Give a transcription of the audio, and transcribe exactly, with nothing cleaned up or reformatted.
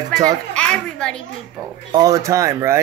Talk Everybody, people. All the time, right?